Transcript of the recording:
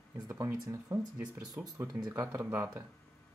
Из дополнительных функций здесь присутствует индикатор даты.